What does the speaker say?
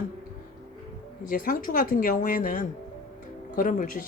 이제 상추 같은 경우에는 거름을 주지.